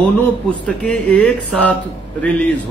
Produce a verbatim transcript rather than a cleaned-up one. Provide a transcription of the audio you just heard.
दोनों पुस्तकें एक साथ रिलीज।